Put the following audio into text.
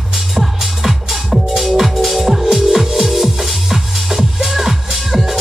(no speech)